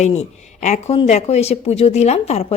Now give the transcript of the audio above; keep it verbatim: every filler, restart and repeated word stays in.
হয়নি। এখন দেখো এসে পুজো দিলাম, তারপর।